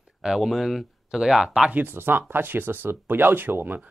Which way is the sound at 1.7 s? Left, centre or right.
Right.